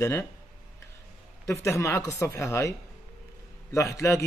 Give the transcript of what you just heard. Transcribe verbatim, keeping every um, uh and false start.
عندنا تفتح معاك الصفحة هاي، راح تلاقي.